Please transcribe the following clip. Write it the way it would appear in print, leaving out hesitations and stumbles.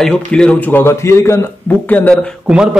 I hope clear हो चुका होगा। थियरी का बुक के अंदर कुमार।